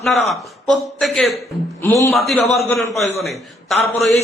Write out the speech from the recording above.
আপনারা প্রত্যেকে মোমবাতি ব্যবহার করেন প্রয়োজনে। তারপরে এই।